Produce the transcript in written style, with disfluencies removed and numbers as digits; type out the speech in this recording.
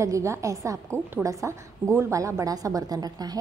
लगेगा ऐसा आपको थोड़ा सा गोल वाला बड़ा सा बर्तन रखना है।